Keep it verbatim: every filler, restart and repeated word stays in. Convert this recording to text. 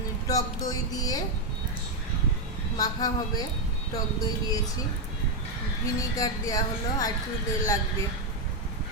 টক দই দিয়ে মাখা হবে, টক দই দিয়েছি, ভিনিগার দেওয়া হলো, আর একটু লাগবে।